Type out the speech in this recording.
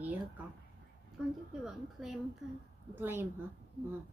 Gì hả con? Con chứ vẫn claim thôi. Claim hả? Ừ.